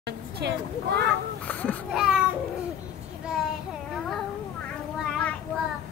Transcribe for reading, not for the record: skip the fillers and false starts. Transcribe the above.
牵挂。